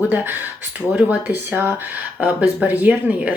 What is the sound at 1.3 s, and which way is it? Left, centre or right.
Speech, right.